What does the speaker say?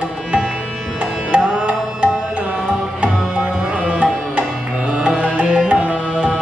Rama Rama, Hare Hare.